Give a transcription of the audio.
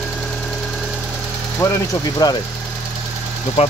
Fără nicio vibrare. După